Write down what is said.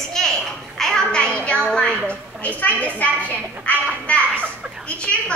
Escape. I hope that you don't mind. A slight deception, I confess. Be truthful.